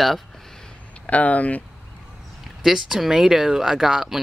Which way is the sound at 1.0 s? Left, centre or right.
Left.